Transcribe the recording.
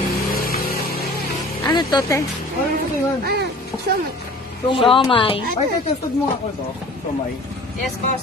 Ano to, te? Ano ito yun? Siomai. Siomai. Ay, tested mo ako to. Siomai. Yes, boss.